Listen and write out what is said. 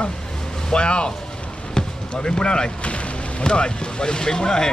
无啊，外面本来来，我倒来，外面本来嘿。